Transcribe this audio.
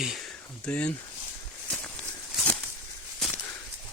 Один.